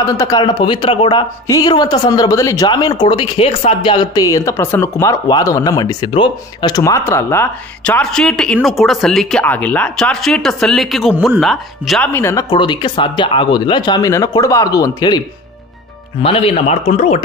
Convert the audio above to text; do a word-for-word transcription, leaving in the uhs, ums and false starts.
ಆದಂಥ ಕಾರಣ ಪವಿತ್ರ ಗೌಡ. ಹೀಗಿರುವಂಥ ಸಂದರ್ಭದಲ್ಲಿ ಜಾಮೀನು ಕೊಡೋದಕ್ಕೆ ಹೇಗೆ ಸಾಧ್ಯ ಆಗುತ್ತೆ ಅಂತ ಪ್ರಸನ್ನ ಕುಮಾರ್ ವಾದವನ್ನು ಮಂಡಿಸಿದ್ರು. ಅಷ್ಟು ಮಾತ್ರ ಅಲ್ಲ, ಚಾರ್ಜ್ ಶೀಟ್ ಇನ್ನೂ ಕೂಡ ಸಲ್ಲಿಕೆ ಆಗಿಲ್ಲ. ಚಾರ್ಜ್ ಶೀಟ್ ಸಲ್ಲಿಕೆಗೂ ಮುನ್ನ ಜಾಮೀನನ್ನು ಕೊಡೋದಕ್ಕೆ ಸಾಧ್ಯ ಆಗೋದಿಲ್ಲ, ಜಾಮೀನನ್ನು ಕೊಡಬಾರದು ಅಂತ ಹೇಳಿ ಮನವಿಯನ್ನು ಮಾಡಿಕೊಂಡ್ರು.